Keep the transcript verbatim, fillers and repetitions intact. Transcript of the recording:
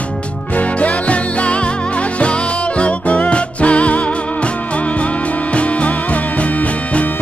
Telling lies all over town.